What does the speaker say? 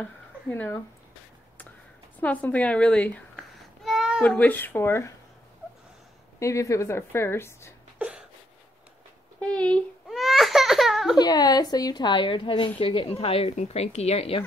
You know, it's not something I really would wish for. Maybe if it was our first. Hey. Yes, are you tired? I think you're getting tired and cranky, aren't you?